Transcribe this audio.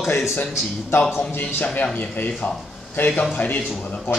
可以升级到空间向量也可以考，可以跟排列组合的关。